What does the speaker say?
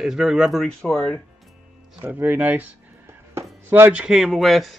It's a very rubbery sword, so very nice. Sludge came with